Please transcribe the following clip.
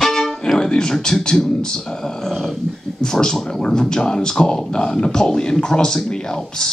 Anyway, these are two tunes. The first one I learned from John is called Napoleon Crossing the Alps.